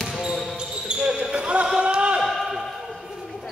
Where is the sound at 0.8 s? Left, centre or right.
Right.